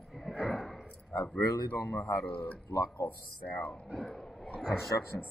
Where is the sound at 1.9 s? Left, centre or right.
Left.